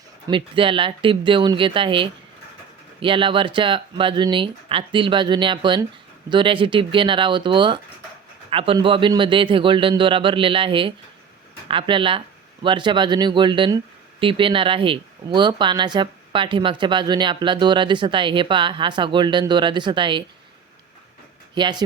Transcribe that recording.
मी त्याला टीप देऊन घेत आहे. याला वरच्या बाजूने, आतील बाजूने आपण दोऱ्याची टीप घेणार आहोत व आपण बॉबिनमध्ये येथे गोल्डन दोरा भरलेला आहे. आपल्याला वरच्या बाजूने गोल्डन टीप येणार आहे व पानाच्या पाठीमागच्या बाजूने आपला दोरा दिसत आहे. हे पहा, हा असा गोल्डन दोरा दिसत आहे. ही अशी.